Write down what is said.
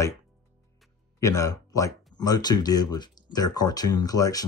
Like, you know, like Motu did with their cartoon collection.